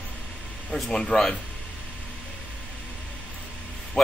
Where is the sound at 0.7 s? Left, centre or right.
Centre.